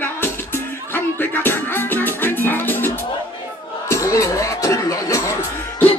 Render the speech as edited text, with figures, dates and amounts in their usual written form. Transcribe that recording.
Come quicker than Oh, lion. Come.